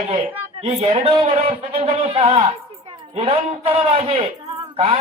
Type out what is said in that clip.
ಈಗ 2.5 ವರ್ಷದಿಂದಲೂ ಸಹ ನಿರಂತರವಾಗಿ.